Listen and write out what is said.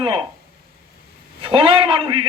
সোনার মানুষ।